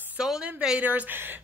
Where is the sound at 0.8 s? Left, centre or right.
Right.